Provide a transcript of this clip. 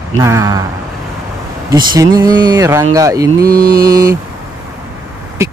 Nah, di sini Rangga ini.